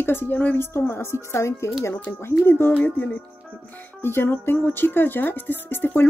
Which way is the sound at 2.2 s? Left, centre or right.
Left.